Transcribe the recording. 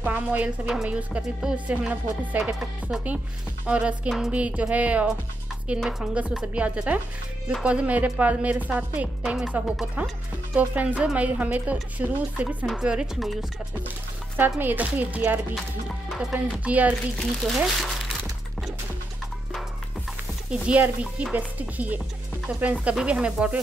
Palm oil सभी हमें use करती तो उससे हमने बहुत ही साइड इफ़ेक्ट्स होती हैं और स्किन भी जो है, स्किन में फंगस वो सभी आ जाता है। Because मेरे साथ एक टाइम ऐसा होको था। तो फ्रेंड्स हमें तो शुरू से भी सनप्योर हमें यूज़ करते थे। साथ में ये देखो ये GRB घी। तो फ्रेंड्स GRB घी जो है, ये GRB घी बेस्ट घी है। तो फ्रेंड्स कभी भी हमें बॉटल।